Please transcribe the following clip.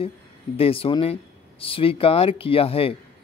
देशों ने स्वीकार किया है?